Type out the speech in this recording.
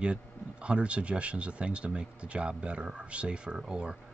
Get 100 suggestions of things to make the job better or safer or